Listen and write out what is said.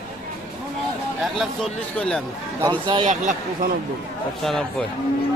1,40,000 করলাম, দাম চাই 1,95,000। 95।